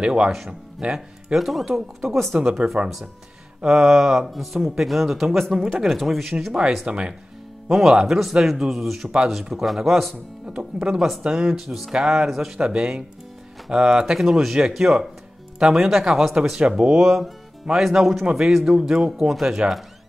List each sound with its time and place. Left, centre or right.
0.0 s speech: centre
1.3 s speech: centre
3.6 s speech: centre
6.9 s speech: centre
10.4 s speech: centre
11.5 s speech: centre
16.3 s speech: centre